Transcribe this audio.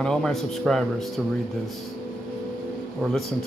All my subscribers to read this or listen.